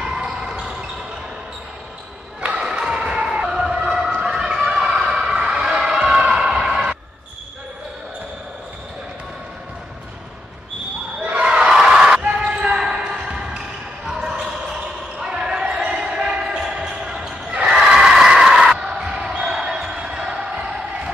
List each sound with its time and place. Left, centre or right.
0.0 s basketball bounce: centre
2.4 s emergency vehicle: right
4.2 s a sound: centre
11.1 s basketball bounce: right
11.4 s a sound: centre
12.2 s basketball bounce: centre
17.5 s crowd: right
17.7 s basketball bounce: centre